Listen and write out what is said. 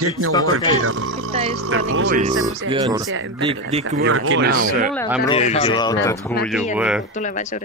Dick no worky now. Pitää just vaan niinku semmosia ihmisiä ympärillä, Dick working now. I'm Mulle on tärkeää se, että Gave you out that who you mä tiedän were. niinku tulevaisuuden.